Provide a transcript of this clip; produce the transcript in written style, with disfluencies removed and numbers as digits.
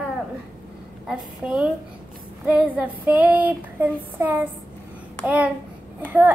A thing. There's a fairy princess, and her.